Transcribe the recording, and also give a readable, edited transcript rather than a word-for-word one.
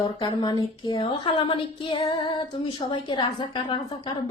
দরকার মানিকিয়া, ও খালা মানিকিয়া, তুমি সবাইকে রাজাকার রাজাকার।